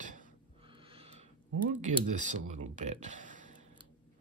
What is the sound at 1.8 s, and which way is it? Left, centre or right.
Speech, right.